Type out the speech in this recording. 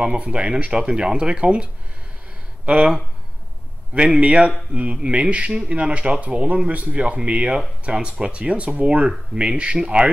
Wenn man von der einen Stadt in die andere kommt. Wenn mehr Menschen in einer Stadt wohnen, müssen wir auch mehr transportieren, sowohl Menschen als